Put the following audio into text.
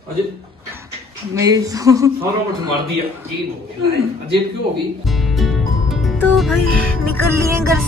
अजय मेरी सारा कुछ मार दिया, अजीब हो गया, अजीब क्यों होगी? तो भाई निकल लिए घर।